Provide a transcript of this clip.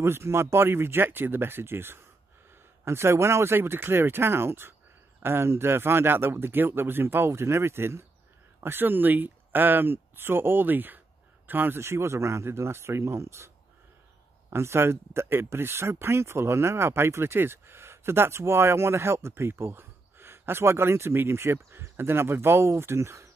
Was my body rejected the messages. And so when I was able to clear it out and find out the guilt that was involved in everything, I suddenly saw all the times that she was around in the last 3 months. And so, but it's so painful. I know how painful it is. So that's why I want to help the people. That's why I got into mediumship, and then I've evolved and